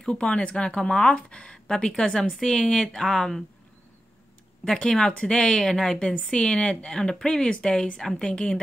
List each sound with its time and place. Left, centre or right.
0.1 s speech: left
4.7 s speech: centre